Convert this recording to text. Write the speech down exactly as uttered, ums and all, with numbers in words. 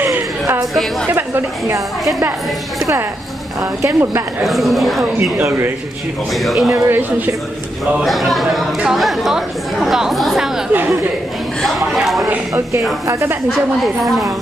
À, có, các bạn có định uh, kết bạn, tức là uh, kết một bạn ở Sing hay không? In a relationship. In a relationship. Có càng tốt, không có cũng không sao cả. Ok, à, các bạn thường chơi môn thể thao nào?